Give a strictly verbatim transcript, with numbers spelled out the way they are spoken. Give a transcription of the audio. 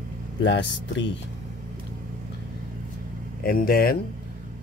plus three. And then,